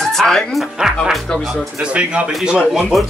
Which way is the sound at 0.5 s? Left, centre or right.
Centre.